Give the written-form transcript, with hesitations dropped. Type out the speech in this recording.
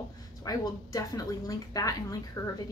So I will definitely link that and link her video.